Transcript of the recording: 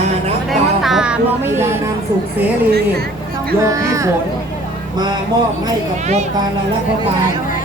แสดงว่าตามองไม่ดี นันสุขเสรี โยมพี่ฝน มามอบให้กับโครงการเรารักพระปาง